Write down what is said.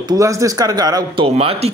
Tú das descargar, automáticamente.